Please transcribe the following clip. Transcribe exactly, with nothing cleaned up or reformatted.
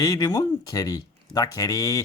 내 이름은 게리. 나 게리.